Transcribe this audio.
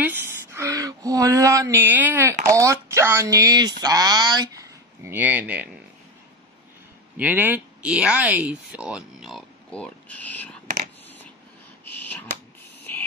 Holani ochani sai nyenen. Nyenen iai sono.